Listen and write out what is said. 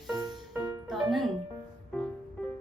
나는.